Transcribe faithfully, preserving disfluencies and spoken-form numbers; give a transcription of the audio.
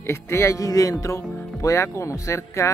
esté allí dentro pueda conocer cada